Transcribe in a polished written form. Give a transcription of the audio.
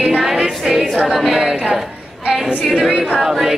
United States of America and to the republic.